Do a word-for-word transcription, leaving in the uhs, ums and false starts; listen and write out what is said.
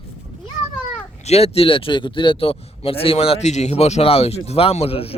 Gdzie tyle, człowieku? Tyle to Marceli ma na tydzień, chyba oszalałeś. Dwa możesz.